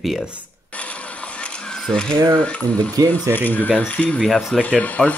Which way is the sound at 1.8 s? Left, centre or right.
Centre.